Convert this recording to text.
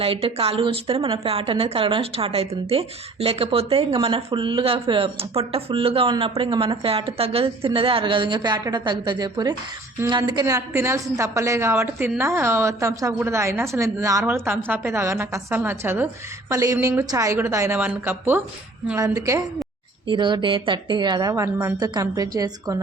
Light కాలు ఉంచితేనే మన fat అనేది కరగడం స్టార్ట్ అవుతుంది. లేకపోతే ఇంకా మన ఫుల్గా పొట్ట ఫుల్గా ఉన్నప్పుడు ఇంకా మన ఫ్యాట్ తగ్గదు, తిన్నదే అరగదు, ఇంకా ఫ్యాట్ కూడా తగ్గుతుంది చెప్పురి. అందుకే నాకు తినాల్సింది తప్పలే కాబట్టి తిన్నా. థమ్స్అప్ కూడా తాగినా. అసలు నేను నార్మల్ థమ్స్అపే తాగా, నాకు అస్సలు నచ్చదు. మళ్ళీ ఈవినింగ్ చాయ్ కూడా తాగిన 1 కప్పు. అందుకే ఈరోజు డే 30 కదా, 1 మంత్ కంప్లీట్ చేసుకున్నాను.